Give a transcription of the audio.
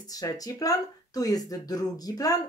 Trzeci plan, tu jest drugi plan.